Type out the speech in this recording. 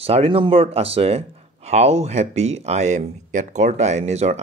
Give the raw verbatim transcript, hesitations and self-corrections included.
চাৰি নম্বৰত আছে How happy I am. ইয়াত কৰ্তাই নিজৰ।